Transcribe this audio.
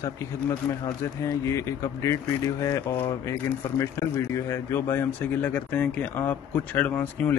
आपकी खिदमत में हाजिर हैं। ये एक अपडेट वीडियो है और एक इंफॉर्मेशनल वीडियो है। जो भाई हमसे गिला करते हैं कि आप कुछ एडवांस क्यों।